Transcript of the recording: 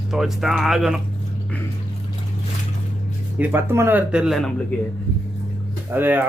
துவைச்சு தான் ஆகணும். இது 10 மணி வரை தெரில நம்மளுக்கு. அது.